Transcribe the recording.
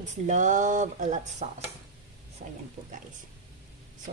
Love a lot sauce. So, ayan po guys. So,